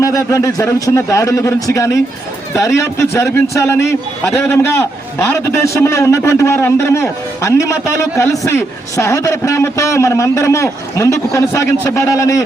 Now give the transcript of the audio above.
మీద జరుగుతున్న దాడుల గురించి కానీ దర్యాప్తు జరిపించాలని, అదేవిధంగా భారతదేశంలో ఉన్నటువంటి వారు అందరము అన్ని మతాలు కలిసి సహోదర ప్రేమతో మనమందరము ముందుకు కొనసాగించబడాలని.